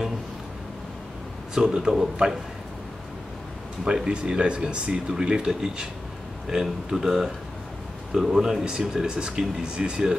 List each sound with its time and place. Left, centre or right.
1.5 s speech: centre
3.8 s speech: right
9.1 s speech: right